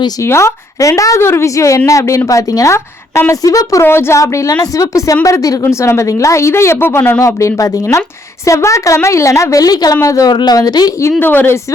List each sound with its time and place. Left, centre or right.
0.2 s a woman's voice: left
2.7 s a woman's voice: left
3.4 s a woman's voice: left
3.8 s a woman's voice: left
4.2 s a woman's voice: left
7.2 s a woman's voice: left
11.2 s speech: left